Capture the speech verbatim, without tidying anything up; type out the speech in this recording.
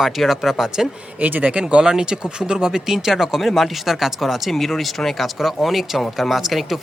Party wear আপনারা পাচ্ছেন। এই যে দেখেন, গলার নিচে খুব সুন্দরভাবে তিন চার রকমের মাল্টি সুতার কাজ করা আছে, মিরর স্টোনের কাজ করা, অনেক চমৎকার। মাঝখানে একটু।